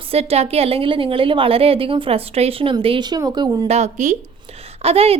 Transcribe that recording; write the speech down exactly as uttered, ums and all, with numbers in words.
അപ്സെറ്റാക്കി, അല്ലെങ്കിൽ നിങ്ങളിൽ വളരെയധികം ഫ്രസ്ട്രേഷനും ദേഷ്യവും ഒക്കെ ഉണ്ടാക്കി. അതായത്.